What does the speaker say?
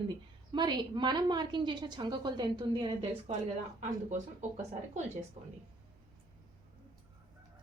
మరి మనం మార్కింగ్ చేసిన చంక కొలత ఎంత ఉంది అనేది తెలుసుకోవాలి కదా, అందుకోసం ఒక్కసారి కొలిచేసుకోండి.